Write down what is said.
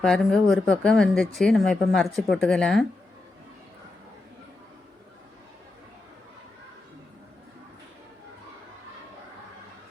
பாருங்கள், ஒரு பக்கம் வந்துச்சு. நம்ம இப்போ மறைச்சி போட்டுக்கலாம்.